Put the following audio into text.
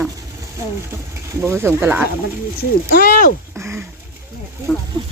บ่ไปส่งตลาด มันชื่ออ้าว